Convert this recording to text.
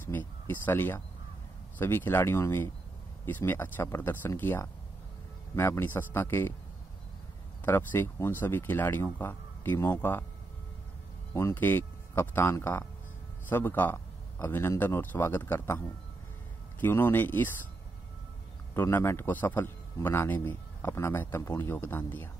इसमें हिस्सा लिया। सभी खिलाड़ियों ने इसमें अच्छा प्रदर्शन किया। मैं अपनी संस्था के तरफ से उन सभी खिलाड़ियों का, टीमों का, उनके कप्तान का, सबका अभिनंदन और स्वागत करता हूं कि उन्होंने इस टूर्नामेंट को सफल बनाने में अपना महत्वपूर्ण योगदान दिया।